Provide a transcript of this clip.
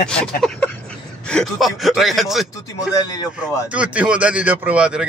Tutti i modelli li ho provati. Tutti i modelli li ho provati, ragazzi.